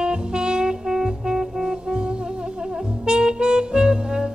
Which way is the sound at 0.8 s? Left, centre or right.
Centre.